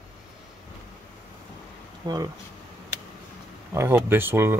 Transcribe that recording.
Well, I hope this will